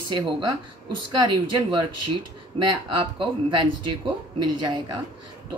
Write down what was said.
से होगा, उसका रिवीजन वर्कशीट मैं आपको वेंसडे को मिल जाएगा। तो।